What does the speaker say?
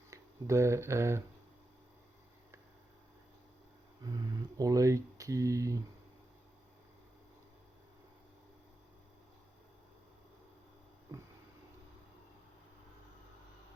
D, E, olejki.